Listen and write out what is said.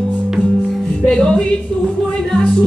Pero y tu buena.